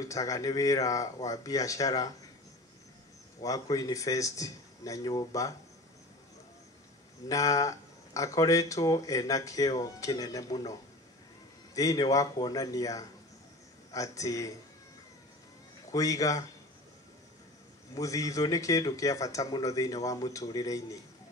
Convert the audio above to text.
Arutaga nĩ wĩra wa biacara wa kũ-invest na nyũmba, na akoretwo ena kĩo kĩnene mũno thĩinĩ wa kuonania atĩ kũiga mũthithũ nĩ kĩndũ kĩa bata mũno thĩinĩ wa mũtũrĩre-inĩ.